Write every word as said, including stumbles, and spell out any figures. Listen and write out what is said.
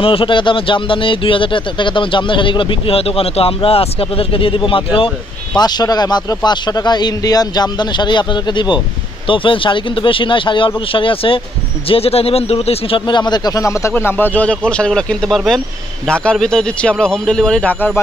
পনেরোশো টাকা দামের জামদানি, দুই হাজার টাকা দামের জামদানি শাড়িগুলো বিক্রি হয় দোকানে। তো আমরা আজকে আপনাদেরকে দিয়ে দিব মাত্র পাঁচশো টাকায়, মাত্র পাঁচশো টাকায় ইন্ডিয়ান জামদানি শাড়ি আপনাদেরকে দিব। তো ফ্রেন্ড, শাড়ি কিন্তু বেশি নাই, শাড়ি অল্প কিছু শাড়ি আছে। যে যেটা নেবেন দ্রুত স্ক্রিনশট মেরে আমাদের ক্যাপশন নাম্বার থাকবে, নাম্বার যোগাযোগ করলে শাড়িগুলো কিনতে পারবেন। ঢাকার ভিতরে দিচ্ছি আমরা হোম ডেলিভারি, ঢাকার।